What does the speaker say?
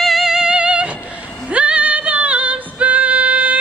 The bombs.